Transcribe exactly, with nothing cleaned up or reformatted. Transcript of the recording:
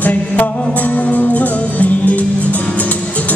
Take all of me.